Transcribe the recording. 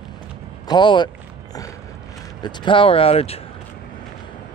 Call it. It's power outage.